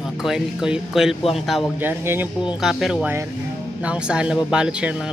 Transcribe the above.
Coil po ang tawag dyan. Yan yung po copper wire na kung saan nababalot siya ng